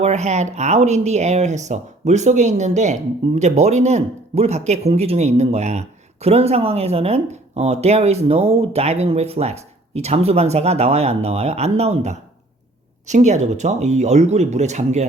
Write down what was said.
Head out in the air 했어. 물 속에 있는데 이제 머리는 물 밖에 공기 중에 있는 거야. 그런 상황에서는 there is no diving reflex. 이 잠수 반사가 나와요, 안 나와요? 안 나온다. 신기하죠, 그쵸? 이 얼굴이 물에 잠겨야.